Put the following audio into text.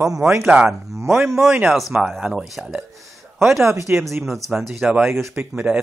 Vom Moin Clan. Moin Moin erstmal an euch alle. Heute habe ich die M27 dabei, gespickt mit der